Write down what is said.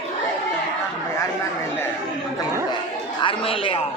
நம்ம யாருமே அங்கே இல்லை, யாருமே இல்லையா?